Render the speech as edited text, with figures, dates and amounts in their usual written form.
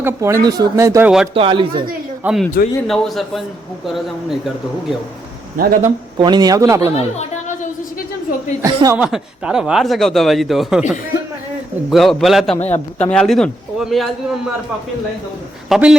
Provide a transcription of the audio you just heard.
કે પોણીનું સુખ નહીં તોય વોટ તો આલ્યું છે. આમ જોઈએ નવો સરપંચ શું કરે છે, હું નહીં કરતો, હું કેવું ના કદમ પોણી નહીં આવતું ને આપણે નળ. હોટલમાં જવું છે કે ચમ શોખ થઈ ગયો? તારા વાર છે ગૌતમ હજી તો. ભલા તમે આલ દીધું ને? ઓ મેં આલ દીધું, મારા પપ્પીને લઈને જવું. પપીને.